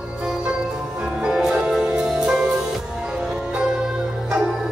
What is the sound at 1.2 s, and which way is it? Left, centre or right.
Music, centre.